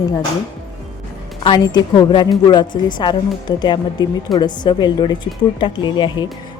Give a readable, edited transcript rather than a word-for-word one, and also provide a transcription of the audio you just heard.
लागले. आणि ते खोबरं आणि गुळाचं जे सारण होतं त्यामध्ये मी थोडंसं वेलदोड्याची पूड टाकलेली आहे.